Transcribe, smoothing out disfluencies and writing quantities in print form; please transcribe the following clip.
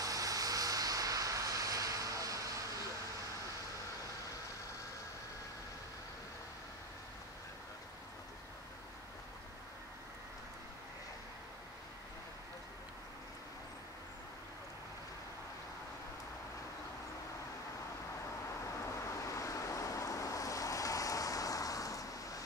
(no speech)